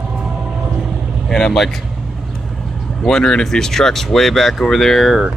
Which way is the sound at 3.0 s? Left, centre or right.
Centre.